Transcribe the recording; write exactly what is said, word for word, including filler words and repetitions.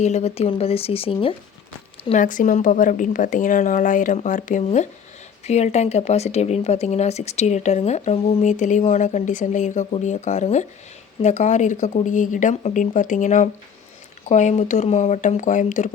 எழுபத்தி ஒன்பது சிசிங்க. Maximum power அப்படின்னு பார்த்தீங்கன்னா நாலாயிரம் ஆர்பிஎம்ங்க. Fuel tank capacity அப்படின்னு பார்த்தீங்கன்னா சிக்ஸ்டி லிட்டருங்க. ரொம்பவுமே தெளிவான கண்டிஷனில் இருக்கக்கூடிய காருங்க. இந்த கார் இருக்கக்கூடிய இடம் அப்படின்னு பார்த்தீங்கன்னா கோயம்புத்தூர் மாவட்டம், கோயம்புத்தூர்.